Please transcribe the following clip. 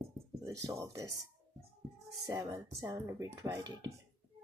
We'll solve this. 7, 7 will be divided.